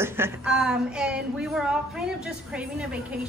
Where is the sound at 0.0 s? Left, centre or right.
Centre.